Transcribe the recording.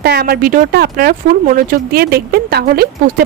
তাই আমার ভিডিওটা আপনারা ফুল মনোযোগ দিয়ে দেখবেন, তাহলেই বুঝতে।